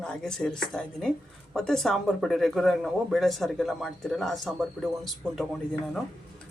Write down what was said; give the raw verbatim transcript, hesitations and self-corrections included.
ಹಾಗೆ ಸೇರಿಸ್ತಾ ಇದ್ದೀನಿ. ಮತ್ತು ಸಾಂಬಾರು ಪುಡಿ, ರೆಗ್ಯುಲರಾಗಿ ನಾವು ಬೇಳೆ ಸಾರಿಗೆಲ್ಲ ಮಾಡ್ತೀರಲ್ಲ, ಆ ಸಾಂಬಾರು ಪುಡಿ ಒಂದು ಸ್ಪೂನ್ ತೊಗೊಂಡಿದ್ದೀನಿ ನಾನು.